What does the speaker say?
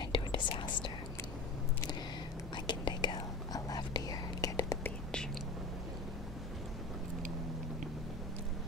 Into a disaster. I can take a left here and get to the beach.